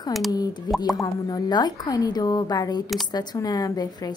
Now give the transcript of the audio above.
کنید، ویدیوهامون رو like کنید و برای دوستاتونم بفرستید.